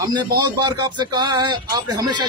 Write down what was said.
हमने बहुत बार आपसे कहा है, आपने हमेशा।